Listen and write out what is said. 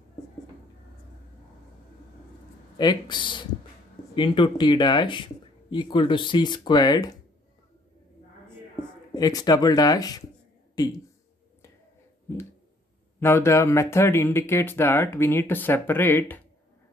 X into t dash equal to c squared x double dash t. Now the method indicates that we need to separate